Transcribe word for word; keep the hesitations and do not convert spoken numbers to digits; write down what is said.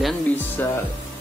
Kalian bisa.